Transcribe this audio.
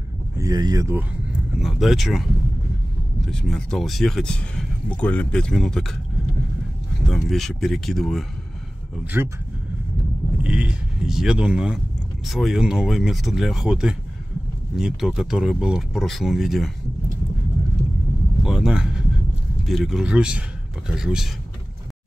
Я еду на дачу. То есть мне осталось ехать буквально 5 минуток. Там вещи перекидываю в джип и еду на свое новое место для охоты. Не то, которое было в прошлом видео. Ладно, перегружусь, покажусь.